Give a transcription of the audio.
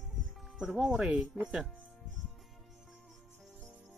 Pơrô rê, tut yơh.